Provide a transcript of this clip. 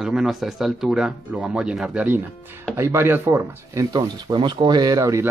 Más o menos hasta esta altura lo vamos a llenar de harina. Hay varias formas. Entonces podemos coger, abrir la